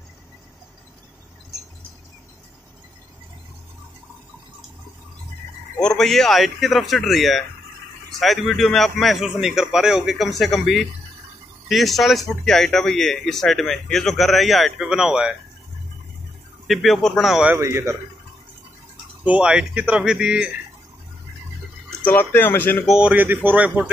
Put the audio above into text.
और भाई ये हाइट की तरफ चढ़ रही है, शायद वीडियो में आप महसूस नहीं कर पा रहे हो कि कम से कम भी 30-40 फुट की हाइट है भाई ये इस साइड में। ये जो घर है ये हाइट पे बना हुआ है, टिब्बे ऊपर बना हुआ है भाई ये घर। तो हाइट की तरफ यदि चलाते हैं मशीन को और यदि 4x4।